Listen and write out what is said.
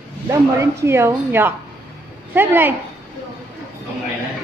Đâu mà đến chiều nhở? Sếp này.